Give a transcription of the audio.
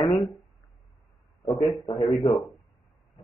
Timing. Okay, so here we go.